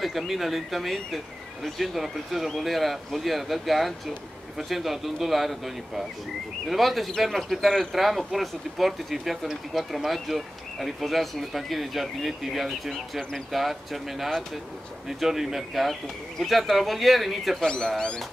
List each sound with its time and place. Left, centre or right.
0.0 s speech: centre
17.6 s speech: centre